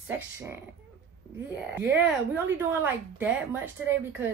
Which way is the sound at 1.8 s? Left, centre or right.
Centre.